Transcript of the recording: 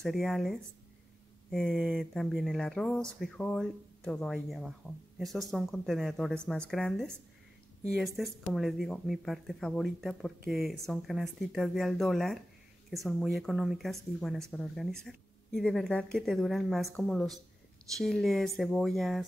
Cereales, también el arroz, frijol, todo ahí abajo. Esos son contenedores más grandes y este es, como les digo, mi parte favorita porque son canastitas de al dólar que son muy económicas y buenas para organizar. Y de verdad que te duran más como los chiles, cebollas.